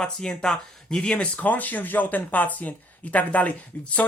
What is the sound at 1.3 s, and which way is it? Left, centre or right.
Speech, left.